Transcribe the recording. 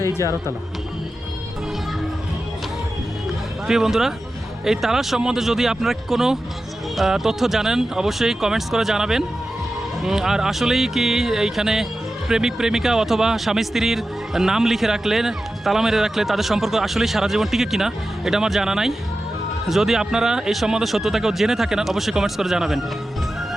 এই যে আরও তালা। প্রিয় বন্ধুরা, এই তালার সম্বন্ধে যদি আপনারা কোনো তথ্য জানেন অবশ্যই কমেন্টস করে জানাবেন। আর আসলেই কি এইখানে প্রেমিক প্রেমিকা অথবা স্বামী স্ত্রীর নাম লিখে রাখলে, তালা মেরে রাখলে তাদের সম্পর্ক আসলেই সারা জীবন টিকে কিনা, এটা আমার জানা নাই। যদি আপনারা এই সম্বন্ধে সত্যতা কেউ জেনে থাকেন অবশ্যই কমেন্টস করে জানাবেন।